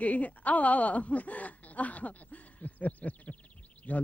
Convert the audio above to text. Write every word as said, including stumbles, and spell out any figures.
गई। आओ आओ आओ।